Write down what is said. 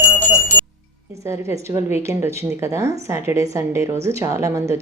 ఈసారి festival weekend వచ్చింది కదా, సాటర్డే సండే రోజు చాలామంది.